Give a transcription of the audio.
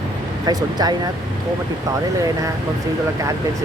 ใครสนใจนะ โทรมาติดต่อได้เลยนะฮะนนทรียลการเป็น